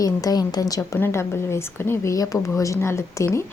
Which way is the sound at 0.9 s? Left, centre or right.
Left.